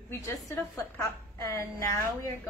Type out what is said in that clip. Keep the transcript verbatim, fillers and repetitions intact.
We just did a flip cup, and now we are going.